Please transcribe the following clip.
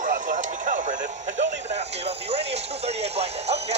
Rods will have to be calibrated, and don't even ask me about the uranium-238 blanket. Okay.